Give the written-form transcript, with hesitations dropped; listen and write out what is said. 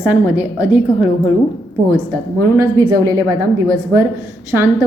नसांमध्ये अधिक हळूहळू पोहोचतात. म्हणूनच भिजवलेले बदाम दिवसभर शांत.